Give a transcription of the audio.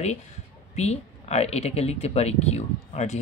P, আর এটাকে লিখতে পারি কিউ। আর যেহেতু